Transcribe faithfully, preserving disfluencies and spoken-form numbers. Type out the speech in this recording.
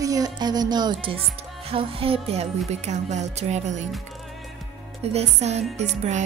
You ever noticed how happier we become while traveling? The sun is bright.